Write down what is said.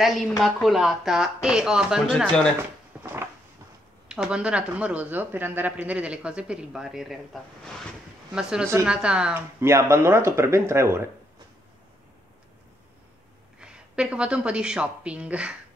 L'Immacolata e ho abbandonato. Concezione. Ho abbandonato il moroso per andare a prendere delle cose per il bar in realtà. Ma sono tornata. Mi ha abbandonato per ben 3 ore. Perché ho fatto un po' di shopping.